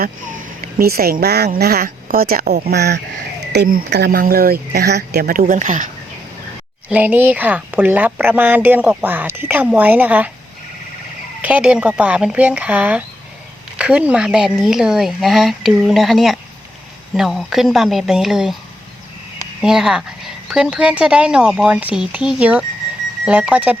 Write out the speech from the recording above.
มีแสงบ้างนะคะ ก็จะออกมาเต็มกระมังเลยนะคะ เดี๋ยวมาดูกันค่ะ และนี่ค่ะ ผลลัพธ์ประมาณเดือนกว่าๆที่ทำไว้นะคะ แค่เดือนกว่าๆเพื่อนๆคะ ขึ้นมาแบบนี้เลยนะคะ ดูนะคะเนี่ย หน่อขึ้นมาแบบนี้เลย นี่แหละค่ะ เพื่อนๆจะได้หน่อบอนสีที่เยอะ แล้วก็จะ